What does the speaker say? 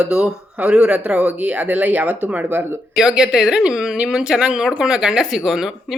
ಅದು ಅವ್ರಿವ್ರ ಹತ್ರ ಹೋಗಿ ಅದೆಲ್ಲ ಯಾವತ್ತೂ ಮಾಡಬಾರ್ದು. ಯೋಗ್ಯತೆ ಇದ್ದರೆ ನಿಮ್ಮನ್ನು ಚೆನ್ನಾಗಿ ನೋಡ್ಕೊಳೋ ಗಂಡ ಸಿಗೋನು.